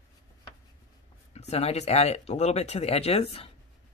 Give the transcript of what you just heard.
So now I just add it a little bit to the edges.